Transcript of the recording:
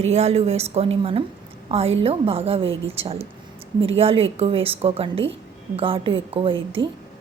మిరియాలు వేసుకొని మనం ఆయిల్లో బాగా వేగించాలి. మిరియాలు ఎక్కువ వేసుకోకండి, ఘాటు ఎక్కువ అయ్యిద్ది.